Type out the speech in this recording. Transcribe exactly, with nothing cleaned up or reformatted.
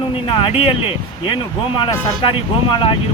ಕಾನೂನಿನ ಅಡಿಯಲ್ಲಿ ಏನು ಗೋಮಾಳ, ಸರ್ಕಾರಿ ಗೋಮಾಳ ಆಗಿರುವ.